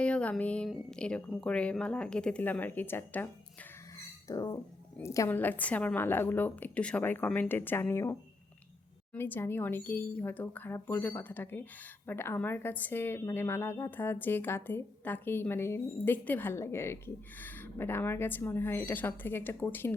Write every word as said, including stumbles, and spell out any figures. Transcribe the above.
যাই হোক, আমি এরকম করে মালা গেঁথে দিলাম আর কি চারটা। তো কেমন লাগছে আমার মালাগুলো একটু সবাই কমেন্টে জানিও। আমি জানি অনেকেই হয়তো খারাপ বলবে কথাটাকে, বাট আমার কাছে মানে মালা গাঁথা যে গাঁথে তাকেই মানে দেখতে ভাল লাগে আর কি। বাট আমার কাছে মনে হয় এটা সব থেকে একটা কঠিন।